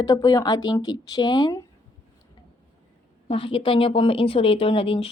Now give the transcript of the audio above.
Ito po yung ating kitchen. Makikita nyo po may insulator na din siya.